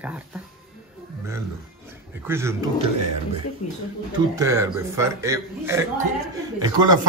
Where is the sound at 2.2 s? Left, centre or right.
Centre.